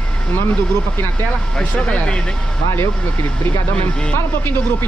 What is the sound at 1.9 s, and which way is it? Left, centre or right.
Speech, left.